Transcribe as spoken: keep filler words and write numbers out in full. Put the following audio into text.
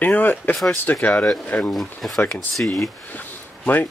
You know what? If I stick at it and if I can see, might.